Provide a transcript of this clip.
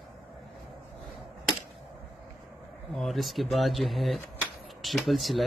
और इसके बाद जो है ट्रिपल सिलाई।